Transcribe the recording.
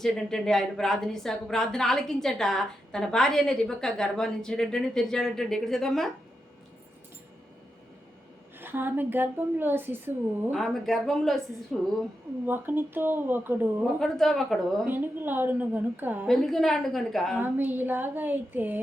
అంటే ఆయన ప్రార్థన, ఇస్సాకు ప్రార్థన ఆలకించట. తన భార్య అనే రిబెకా గర్భాన్ని ఇచ్చాడంటే తెరిచాడంటే. ఇక్కడ చదవమ్మా. ఆమె గర్భంలో శిశువు ఆమె గర్భంలో శిశువు ఒకనితో ఒకడు ఒకడితో ఒకడు పెనుగులాడును గనుక పెనుగులాడు కనుక ఆమె ఇలాగైతే.